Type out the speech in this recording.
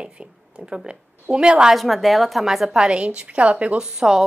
Enfim, não tem problema. O melasma dela tá mais aparente porque ela pegou sol.